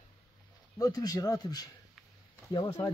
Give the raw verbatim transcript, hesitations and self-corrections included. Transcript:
با تو بشی، راحت بشی. یواش فقط.